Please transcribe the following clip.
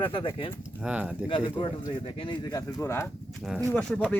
গোড়াটা দেখেন। হ্যাঁ, গাছের গোড়াটা দেখেন, এই যে গাছের গোড়া। 2 বছর পরে।